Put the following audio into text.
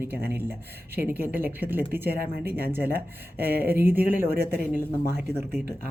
എനിക്കങ്ങനെ ഇല്ല. പക്ഷേ എനിക്ക് എന്റെ ലക്ഷ്യത്തിൽ എത്തിച്ചേരാൻ വേണ്ടി ഞാൻ ചില രീതികളിൽ ഓരോരുത്തരെ എന്നിൽ നിന്ന് മാറ്റി നിർത്തിയിട്ട്.